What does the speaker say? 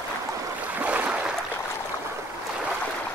(no speech)